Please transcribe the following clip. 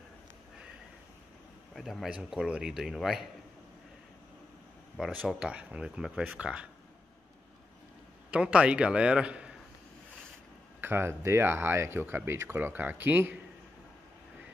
Vai dar mais um colorido aí, não vai? Bora soltar, vamos ver como é que vai ficar. Então tá aí, galera. Cadê a raia que eu acabei de colocar aqui?